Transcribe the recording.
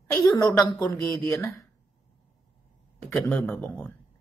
ហើយយើងនៅដឹងគុណគេទៀតណាគិតមើលមើលបងប្អូន។